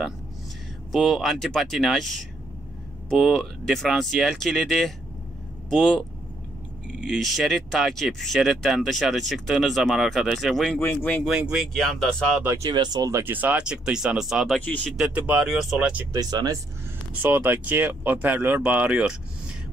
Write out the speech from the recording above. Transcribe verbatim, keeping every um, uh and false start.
Bu antipatinaj, bu diferansiyel kilidi, bu şerit takip. Şeritten dışarı çıktığınız zaman arkadaşlar wing wing wing wing wing yanda sağdaki ve soldaki, sağa çıktıysanız sağdaki şiddetli bağırıyor, sola çıktıysanız soldaki hoparlör bağırıyor.